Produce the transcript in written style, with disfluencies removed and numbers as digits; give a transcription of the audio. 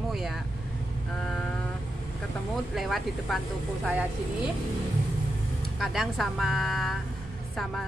Ya, ketemu lewat di depan toko saya sini. Kadang sama.